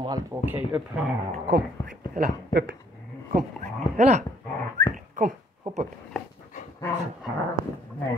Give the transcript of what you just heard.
Allt var okej. Upp. Kom. Hela. Upp. Kom. Hela. Kom. Hopp upp.